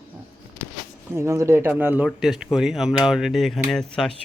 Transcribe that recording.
এখন যদি এটা আমরা লোড টেস্ট করি, আমরা অলরেডি এখানে 400।